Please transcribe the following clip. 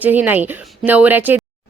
नाही. नवऱ्याचे.